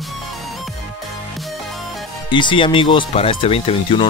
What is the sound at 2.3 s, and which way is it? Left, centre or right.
Speech, centre.